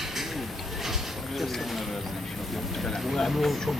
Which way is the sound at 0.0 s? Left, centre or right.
Centre.